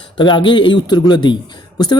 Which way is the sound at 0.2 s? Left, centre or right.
Left.